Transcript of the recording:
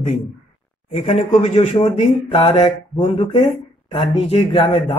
এখানে কবি জসীমউদ্দীন তার এক বন্ধুকে তার নিজের গ্রামের।